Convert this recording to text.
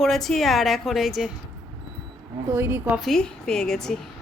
করেছি আর এখন এই যে তৈরি কফি পেয়ে গেছি।